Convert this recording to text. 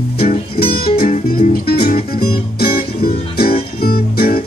(no speech)